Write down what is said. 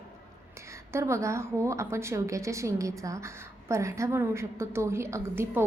तर बघा, हो, आपण शेवग्याच्या शेंगेचा पराठा बनवू शकतो, तोही अगदी.